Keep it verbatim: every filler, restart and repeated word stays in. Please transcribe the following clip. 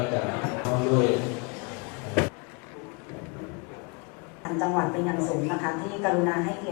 จะพร้อมด้วย จังหวัดเป็นอย่างสูงนะคะ ที่กรุณาให้เกียรติ